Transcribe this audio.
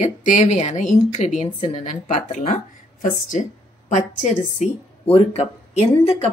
தேவையான இன்க்ரீடியன்ட்ஸ் என்னென்னு பார்த்துடலாம். ஃபஸ்ட்டு பச்சரிசி 1 கப். எந்த கப்